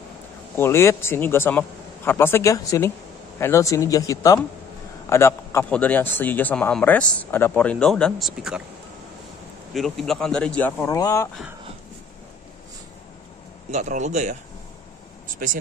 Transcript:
Kulit sini juga sama hard plastik ya sini. Handle sini dia hitam. Ada cup holder yang sejajar sama armrest, ada power window dan speaker. Duduk di belakang dari GR Corolla nggak terlalu lega ya. Space-nya.